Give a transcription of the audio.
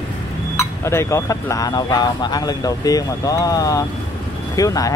Ở đây có khách lạ nào vào mà ăn lần đầu tiên mà có khiếu nại?